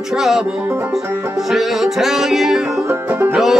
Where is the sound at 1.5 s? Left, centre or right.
Centre.